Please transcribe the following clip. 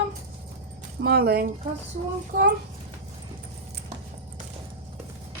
Маленька сумка.